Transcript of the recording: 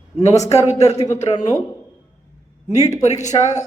नमस्कार विद्यार्थी मित्रांनो, नीट परीक्षा.